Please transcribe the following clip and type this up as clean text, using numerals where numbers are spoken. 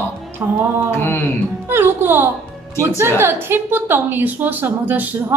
哦，那如果我真的听不懂你说什么的时候，